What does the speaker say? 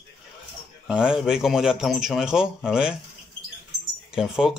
A ver, ¿veis cómo ya está mucho mejor? A ver, que enfoque.